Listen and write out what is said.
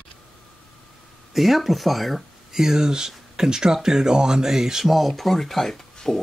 The amplifier is constructed on a small prototype board.